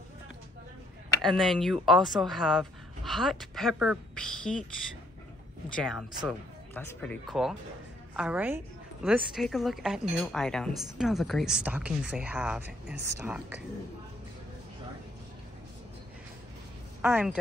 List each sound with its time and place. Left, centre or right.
1.2 s a woman's voice: centre
5.8 s a woman's voice: centre
17.0 s a woman's voice: centre